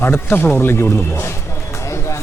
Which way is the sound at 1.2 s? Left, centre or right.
Left.